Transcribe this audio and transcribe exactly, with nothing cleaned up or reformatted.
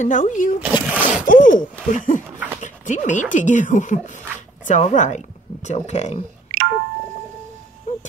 Know you. Oh, didn't mean to you. It's all right. It's okay.